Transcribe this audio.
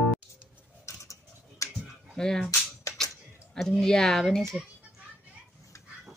ꯃꯌꯥꯝ ꯑꯗꯨꯝ ꯌꯥꯕꯅꯦ ꯁꯦ꯫